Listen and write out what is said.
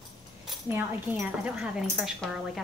Now again, I don't have any fresh garlic. I